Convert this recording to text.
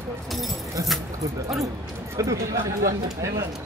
Aduh. Aduh.